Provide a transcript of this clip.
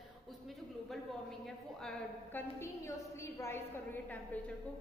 उसमें जो global warming है वो कंटिन्यूसली राइज कर रही है टेम्परेचर को।